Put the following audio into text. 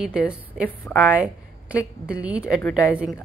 This, if I click delete advertising,